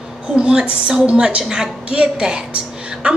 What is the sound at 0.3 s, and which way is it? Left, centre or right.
A woman's voice, centre.